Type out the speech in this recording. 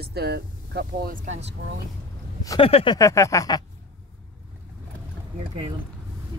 The cut pole is kind of squirrely. Here, Caleb.